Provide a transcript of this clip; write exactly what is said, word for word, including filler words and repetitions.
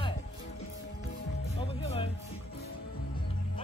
Over here, man.